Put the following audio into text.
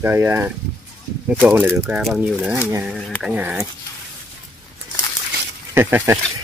Coi cái cô này được bao nhiêu nữa nha cả nhà ơi.